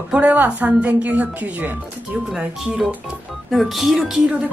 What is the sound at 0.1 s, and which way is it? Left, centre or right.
A woman's voice, centre.